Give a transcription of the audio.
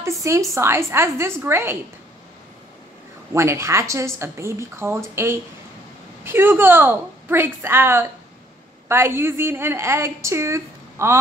The same size as this grape. When it hatches, a baby called a pugil breaks out by using an egg tooth.